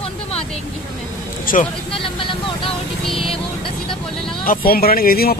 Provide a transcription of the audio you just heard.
Phone पे वहाँ देंगी हमें। अच्छा। और इतना लंबा लंबा होता OTP है, वो उल्टा सीधा बोलने लगा। आप फॉर्म भराने गई थी वहाँ?